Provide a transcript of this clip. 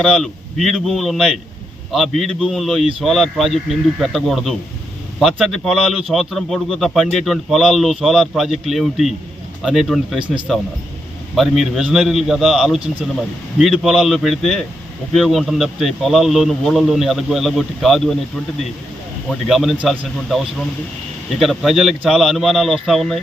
ఎకరాలు బీడు భూములు ఉన్నాయి. ఆ బీడు భూముల్లో ఈ సోలార్ ప్రాజెక్టును ఎందుకు పెట్టకూడదు? పచ్చటి పొలాలు, సంవత్సరం పొడుగుతా పండేటువంటి పొలాల్లో సోలార్ ప్రాజెక్టులు ఏమిటి అనేటువంటి ప్రశ్నిస్తూ ఉన్నారు. మరి మీరు విజనరీలు కదా, ఆలోచించండి. మరి బీడు పొలాల్లో పెడితే ఉపయోగం ఉంటుంది తప్పితే పొలాల్లోను ఊళ్ళల్లోను ఎలగొట్టి కాదు అనేటువంటిది ఒకటి గమనించాల్సినటువంటి అవసరం ఉంది. ఇక్కడ ప్రజలకు చాలా అనుమానాలు వస్తూ ఉన్నాయి.